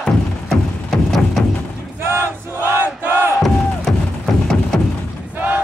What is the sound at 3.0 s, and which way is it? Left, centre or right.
Crowd, right.